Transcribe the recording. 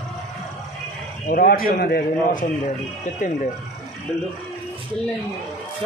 और 800 में दे दो, 900 में दे दो, कितने में दे? बिल दो। बिल नहीं है।